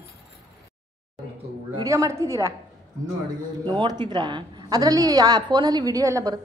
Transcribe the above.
Video ಮಾಡ್ತಿದ್ದೀರಾ? ಇನ್ನೂ ಅಡುಗೆ ಇಲ್ಲ. ನೋಡ್ತಿದ್ರಾ? ಅದರಲ್ಲಿ ಆ ಫೋನಲ್ಲಿ ವಿಡಿಯೋ ಎಲ್ಲ ಬರುತ್ತೆ.